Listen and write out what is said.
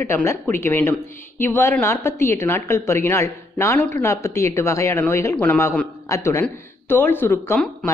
Tumbler குடிக்க வேண்டும். இவ்வாறு 48 நாட்கள் பருகினால் 448 வகையான நோய்கள் குணமாகும். அத்துடன் தோல் சுருக்கம்.